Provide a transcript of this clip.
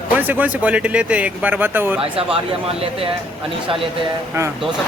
कौन से कौन C quality लेते हैं, एक बार बताओ. भाई साहब, आर्यमान लेते हैं, अनीशा लेते हैं. 200.